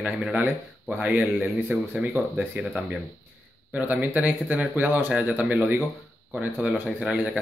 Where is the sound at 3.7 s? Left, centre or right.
Right.